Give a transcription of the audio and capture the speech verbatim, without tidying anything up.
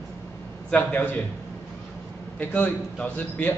这样了解？哎，各位老师别。